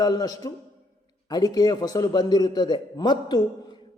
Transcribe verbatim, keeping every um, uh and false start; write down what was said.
ಕ್ವಿಂಟಾಲ್ನಷ್ಟು ಅಡಿಕೆಯ ಫಸಲು ಬಂದಿರುತ್ತದೆ ಮತ್ತು.